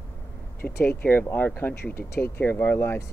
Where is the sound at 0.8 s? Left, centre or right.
Left.